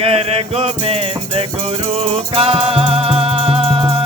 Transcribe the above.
गोबिंद गुरु का।